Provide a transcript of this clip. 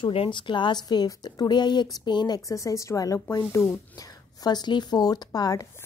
Students, class 5th. Today I explain exercise 12.2. Firstly, fourth part.